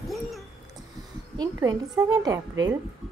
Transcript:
In 22nd April,